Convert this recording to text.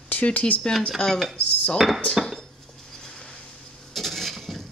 2 teaspoons of salt.